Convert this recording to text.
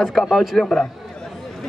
Acabar eu te lembrar.